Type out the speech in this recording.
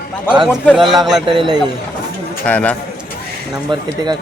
आज गुलाल लागला तरी लई. हा ना. नंबर किती का?